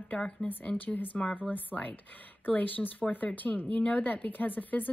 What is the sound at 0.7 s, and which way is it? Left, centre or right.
Speech, left.